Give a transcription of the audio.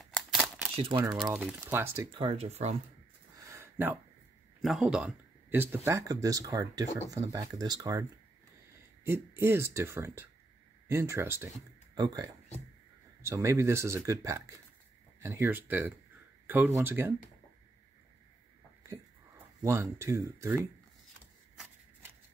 She's wondering what all these plastic cards are from. Now hold on. Is the back of this card different from the back of this card? It is different. Interesting. Okay. So maybe this is a good pack. And here's the code once again. Okay. 1, 2, 3.